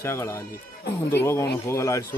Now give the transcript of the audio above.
ಒಂದು ರೋಗವನ್ನು ಹೋಗಲಾಡಿಸುವ.